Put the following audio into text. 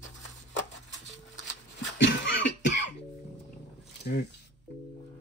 Okay.